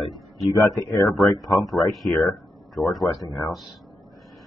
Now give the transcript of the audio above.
You got the air brake pump right here, George Westinghouse.